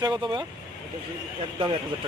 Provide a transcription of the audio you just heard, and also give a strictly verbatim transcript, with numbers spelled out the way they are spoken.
কত ভাইয়া? এটা একদম এক হাজার টাকা।